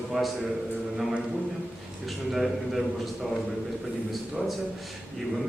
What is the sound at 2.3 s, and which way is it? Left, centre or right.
Speech, centre.